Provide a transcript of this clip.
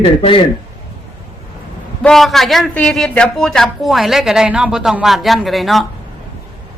ได้ไป บ่ค่ะ ยันต์สี่ทิศ เดี๋ยวปู่จับคู่ให้เลยก็ได้เนาะ บ่ต้องวาดยันต์ก็ได้เนาะ